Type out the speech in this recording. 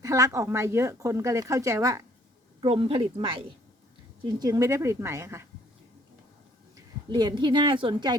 ทะลักออกมาเยอะคนก็เลยเข้าใจว่ากรมผลิตใหม่ จริง ๆ ไม่ได้ผลิตใหม่ค่ะ เหรียญที่น่าสนใจ